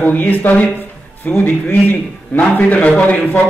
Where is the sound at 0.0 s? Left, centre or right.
Left.